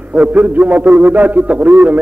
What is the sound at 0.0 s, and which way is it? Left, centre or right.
A man's voice, right.